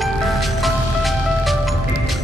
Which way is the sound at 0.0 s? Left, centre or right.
Centre.